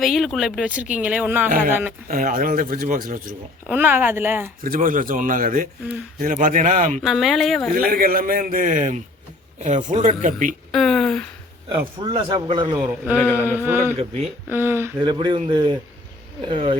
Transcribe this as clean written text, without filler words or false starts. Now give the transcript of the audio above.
வெயிலுக்குள்ள இப்படி வச்சிருக்கீங்களே, ஒன்றும் ஆகாதான்னு. அதனால தான் ஃப்ரிட்ஜ் பாக்ஸில் வச்சிருக்கோம். ஒன்றும் ஆகாதுல? ஃப்ரிட்ஜ் பாக்ஸில் வச்சா ஒன்றும் ஆகாது. இதில் பார்த்தீங்கன்னா நான் மேலேயே வரல. இதில் இருக்க எல்லாமே வந்து ஃபுல் ரெட் கப்பி. ஃபுல்லாக சாப்பு கலரில் வரும். இதில் இருக்க எல்லாமே ஃபுல் ரெட் கப்பி. இதில் எப்படி வந்து